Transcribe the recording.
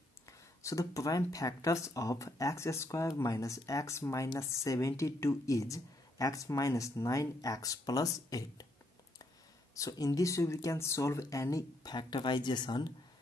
So the prime factors of x square minus x minus 72 is x minus 9x plus 8. So in this way we can solve any factorization.